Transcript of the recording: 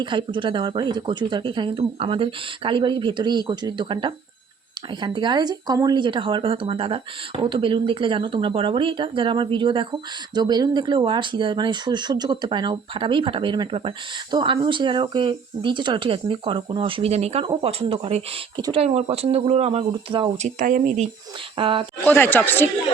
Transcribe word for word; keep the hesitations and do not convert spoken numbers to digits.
খাই পুজোটা দেওয়ার পরে। এই যে কচুরি তরকারি, এখানে কিন্তু আমাদের কালীবাড়ির ভেতরেই এই কচুরির দোকানটা। এখান থেকে আর এই যে কমনলি যেটা হওয়ার কথা তোমার দাদার, ও তো বেলুন দেখলে জানো তোমরা বরাবরই এটা যারা আমার ভিডিও দেখো যে ও বেলুন দেখলে ও আর সিধা মানে সহ্য করতে পারে না, ও ফাটাবেই ফাটাবে এরকম একটা ব্যাপার। তো আমিও সে যারা ওকে দিয়েছি, চলো ঠিক আছে তুমি করো, কোনো অসুবিধা নেই, কারণ ও পছন্দ করে। কিছু টাইম ওর পছন্দগুলোরও আমার গুরুত্ব দেওয়া উচিত, তাই আমি দিই। কোথায় চপস্টিক?